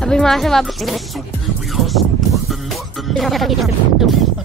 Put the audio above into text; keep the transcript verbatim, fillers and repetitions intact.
अभी वहाँ से वापस।